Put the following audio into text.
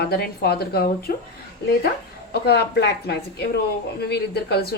Mother and father కావచ్చు, లేదా ఒక బ్లాక్ మ్యాజిక్ ఎవరో వీళ్ళిద్దరు కలిసి.